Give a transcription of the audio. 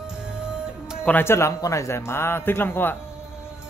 Con này chất lắm, con này giải mã thích lắm các bạn.